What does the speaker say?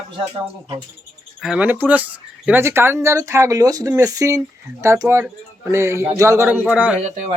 হ্যাঁ, মানে পুরো এবার যে কারেন্ট যারা থাকলো, শুধু মেশিন, তারপর মানে জল গরম করা।